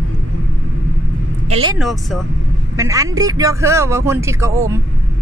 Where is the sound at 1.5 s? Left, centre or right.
Centre.